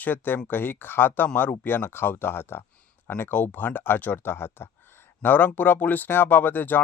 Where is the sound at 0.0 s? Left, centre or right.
Left.